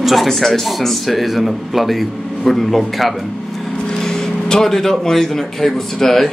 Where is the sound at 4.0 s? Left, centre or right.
Centre.